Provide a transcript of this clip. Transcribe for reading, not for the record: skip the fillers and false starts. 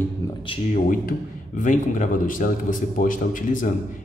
Note 8 vem com gravador de tela que você pode estar utilizando.